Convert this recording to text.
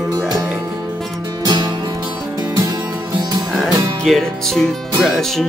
right. I'd get a toothbrush and